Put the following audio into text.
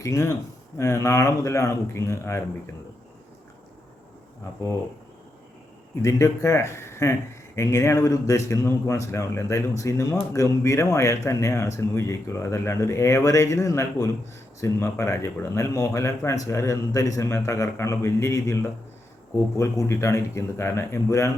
Booking നാളെ മുതലാണ് booking ആരംഭിക്കുന്നത്. അപ്പോൾ ഇതിന്റെയൊക്കെ എങ്ങനെയാണ് ഇവർ ഉദ്ദേശിക്കുന്നത് നമുക്ക് മനസ്സിലാവില്ല. എന്തായാലും സിനിമ ഗംഭീരമായാൽ തന്നെയാണ് സിനിമ വിജയിക്കുള്ളൂ. അതല്ലാണ്ട് ഒരു ഏവറേജിൽ നിന്നാൽ പോലും സിനിമ പരാജയപ്പെടും. എന്നാൽ മോഹൻലാൽ ഫാൻസുകാർ എന്തായാലും സിനിമ തകർക്കാനുള്ള വലിയ രീതിയിലുള്ള കോപ്പുകൾ കൂട്ടിയിട്ടാണ് ഇരിക്കുന്നത്. കാരണം എമ്പുരാൻ.